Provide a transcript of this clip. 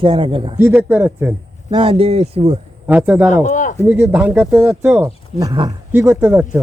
কি দেখতে যাচ্ছেন? না দেখবো। আচ্ছা দাঁড়াও, তুমি কি ধান কাটতে যাচ্ছ? না। কি করতে যাচ্ছ?